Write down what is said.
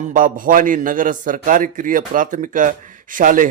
ಅಂಬಾ ಭವಾನಿ ನಗರ ಸರ್ಕಾರಿ ಕಿರಿಯ ಪ್ರಾಥಮಿಕ ಶಾಲೆ.